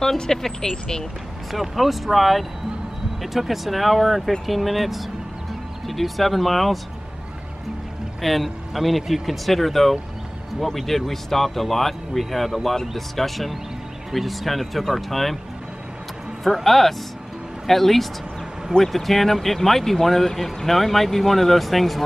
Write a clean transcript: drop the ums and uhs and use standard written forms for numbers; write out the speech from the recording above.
Pontificating. So post-ride, it took us an hour and 15 minutes to do 7 miles. And I mean, if you consider though what we did, we stopped a lot. We had a lot of discussion. We just kind of took our time. For us, at least with the tandem, it might be one of the, now it might be one of those things where